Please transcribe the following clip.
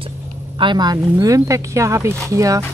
Einmal ein Mühlenbeck hier habe ich hier.